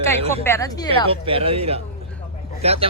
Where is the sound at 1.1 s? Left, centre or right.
Centre.